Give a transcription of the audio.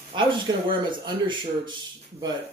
I was just going to wear them as undershirts, but